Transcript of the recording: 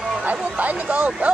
I will find the gold.